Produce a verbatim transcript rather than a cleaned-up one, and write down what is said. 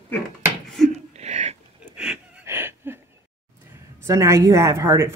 So now you have heard it.